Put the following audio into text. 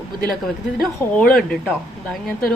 ഇതിലൊക്കെ വെക്കുന്നത്. ഇതിന് ഹോളുണ്ട് കേട്ടോ, ഇങ്ങനത്തെ ഒരു.